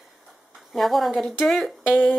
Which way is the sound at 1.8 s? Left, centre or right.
Centre.